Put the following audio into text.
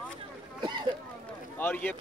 और ये।